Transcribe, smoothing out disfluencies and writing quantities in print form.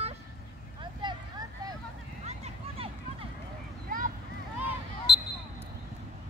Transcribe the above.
Antek, Antek! Antek, podaj, podaj!